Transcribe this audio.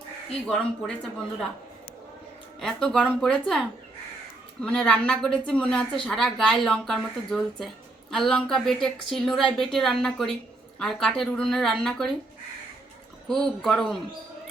কি গরম পড়েছে বন্ধুরা, এত গরম পড়েছে, মানে রান্না করেছি মনে হচ্ছে সারা গায়ে লঙ্কার মতো জ্বলছে। আর লঙ্কা বেটে শিলনোড়ায় বেটে রান্না করি, আর কাঠের উনুনে রান্না করি, খুব গরম।